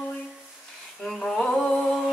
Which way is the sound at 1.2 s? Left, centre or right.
Centre.